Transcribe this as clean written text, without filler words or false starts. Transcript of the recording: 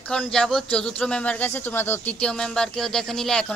এখন যাব চতুর্থ মেম্বার কাছে। তোমরা তো তৃতীয় মেম্বারকেও দেখে নিলে, এখন।